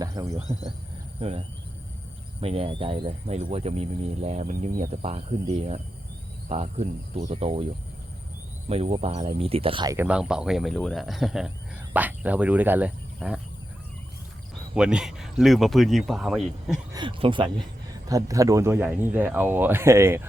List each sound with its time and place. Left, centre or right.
0.0 s speech: centre
1.2 s speech: right
8.7 s speech: right; by 13.4 s centre
14.8 s speech: centre
16.9 s speech: centre